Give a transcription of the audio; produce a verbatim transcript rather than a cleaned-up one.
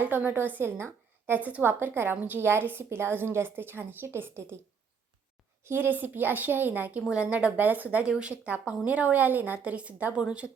Tomato असेल ना त्याचाच वापर करा, म्हणजे या रेसिपीला अजून जास्त छान अशी टेस्ट येते. ही रेसिपी अशी आहे ना की मुलांना डब्यालासुद्धा देऊ शकता, पाहुणे रावळे आले ना तरीसुद्धा बनवू शकता.